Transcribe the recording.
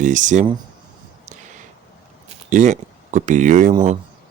8 і копіюємо.